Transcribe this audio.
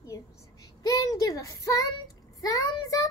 Then give a fun thumbs up.